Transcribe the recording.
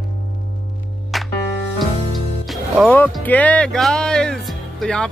Okay guys, तो यहाँ।